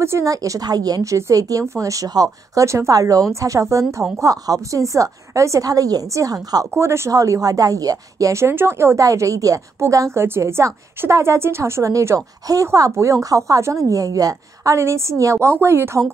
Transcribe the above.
部剧呢，也是她颜值最巅峰的时候，和陈法蓉、蔡少芬同框毫不逊色。而且她的演技很好，哭的时候梨花带雨，眼神中又带着一点不甘和倔强，是大家经常说的那种黑化不用靠化妆的女演员。2007年，王辉与同。